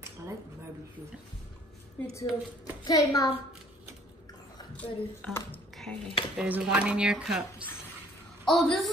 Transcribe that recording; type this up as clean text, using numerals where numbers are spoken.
I like barbecue. Me too. Okay, Mom. Ready. Okay, there's one in your cups. Oh, this